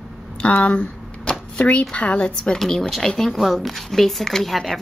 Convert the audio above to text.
Three palettes with me, which I think will basically have everything.